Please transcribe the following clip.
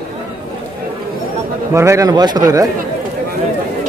বড় ভাই, এটা বয়স কত করে?